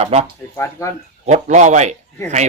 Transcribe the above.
ครับเนาะ ให้ฝันก่อน กดล่อไว้ให้